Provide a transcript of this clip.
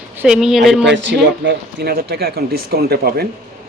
Semi হিলের মধ্যে ছিল আপনার 3000 টাকা, এখন ডিসকাউন্টে পাবেন।